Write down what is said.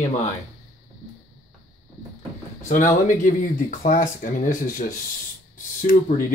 So now let me give you the classic. I mean, this is just super